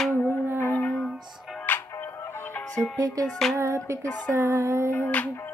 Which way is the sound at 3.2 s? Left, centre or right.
Centre.